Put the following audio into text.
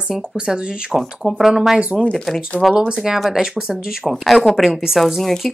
5% de desconto. Comprando mais um, independente do valor, você ganhava 10% de desconto. Aí eu comprei um pincelzinho aqui.